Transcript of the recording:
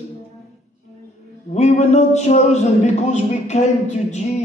We were not chosen because we came to Jesus.